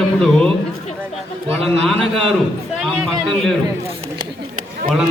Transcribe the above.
అప్పుడు వాళ్ళ నాన్నగారు ఆమె పక్కన లేరు. వాళ్ళ.